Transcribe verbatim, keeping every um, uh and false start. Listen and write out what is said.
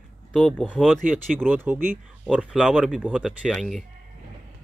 तो बहुत ही अच्छी ग्रोथ होगी और फ्लावर भी बहुत अच्छे आएंगे।